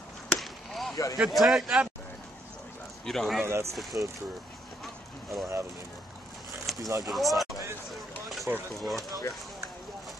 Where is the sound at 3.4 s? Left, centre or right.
Right.